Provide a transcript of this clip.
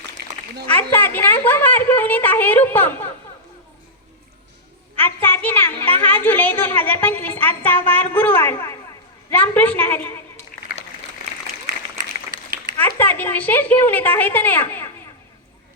आजचा दिनांक व वार घेऊन येत आहे रूपम. आजचा दिनांक 10 जुलै 2025. आजचा वार गुरुवार. रामकृष्ण हरी. आजचा दिन विशेष घेऊन येत आहे तनया.